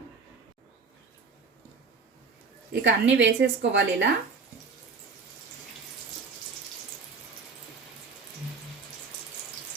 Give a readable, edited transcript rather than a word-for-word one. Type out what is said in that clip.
ఇక అన్నీ వేసేసుకోవాలి ఇలా.